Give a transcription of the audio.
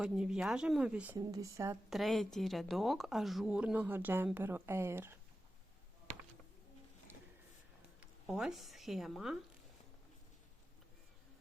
Сьогодні в'яжемо 83-й рядок ажурного джемперу Air. Ось схема.